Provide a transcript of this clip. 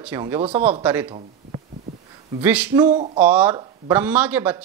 बच्चे होंगे, वो सब अवतरित होंगे। विष्णु और ब्रह्मा के बच्चे।